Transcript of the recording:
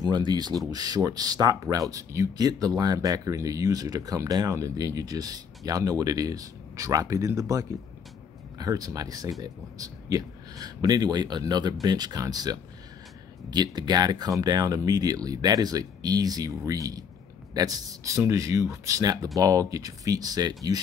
Run these little short stop routes, you get the linebacker and the user to come down, and then you just, y'all know what it is, drop it in the bucket. I heard somebody say that once. Yeah. But anyway, another bench concept. Get the guy to come down immediately. That is an easy read. That's as soon as you snap the ball, get your feet set, you